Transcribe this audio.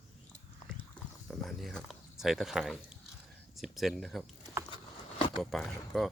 ประมาณนี้ครับ ใส่ตะข่าย 10 เซนนะครับ ตัวปลาครับก็